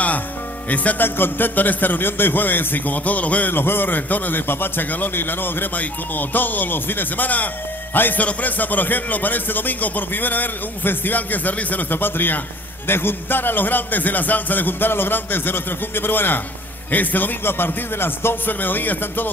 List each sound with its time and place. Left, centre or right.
0.7 s speech: left
3.5 s a man's voice: left